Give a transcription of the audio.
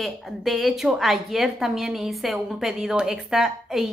De hecho, ayer también hice un pedido extra.